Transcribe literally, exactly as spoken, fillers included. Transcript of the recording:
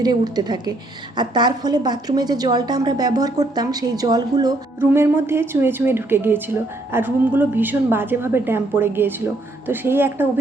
উঠতে থাকে, আর তার ফলে বাথরুমে যে জলটা আমরা ব্যবহার করতাম সেই জলগুলো রুমের মধ্যে চুঁয়ে চুঁয়ে ঢুকে গিয়েছিল, আর রুমগুলো ভীষণ বাজেভাবে ড্যাম্প পড়ে গিয়েছিল। তো সেই একটা।